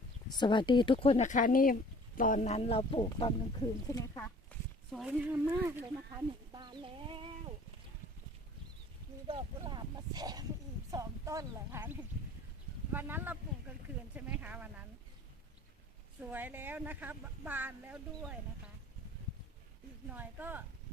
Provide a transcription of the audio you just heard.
สวัสดีทุกคนนะคะ นี่ตอนนั้นเราปลูกตอนกลางคืนใช่ไหมคะ สวยงามมากเลยนะคะหนึ่งบานแล้ว มีดอกกุหลาบมาแซมอีกสองต้นเหรอคะนี่ วันนั้นเราปลูกกลางคืนใช่ไหมคะวันนั้น สวยแล้วนะคะ บานแล้วด้วยนะคะ อีกหน่อยก็